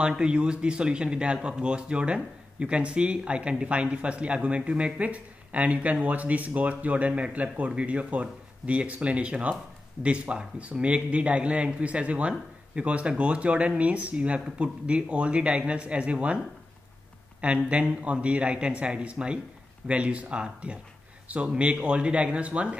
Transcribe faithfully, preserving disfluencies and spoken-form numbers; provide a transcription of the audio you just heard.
Want to use the solution with the help of Gauss-Jordan. You can see I can define the firstly augmented matrix, and you can watch this Gauss-Jordan MATLAB code video for the explanation of this part. So make the diagonal entries as a one, because the Gauss-Jordan means you have to put the all the diagonals as a one, and then on the right hand side is my values are there. So make all the diagonals one.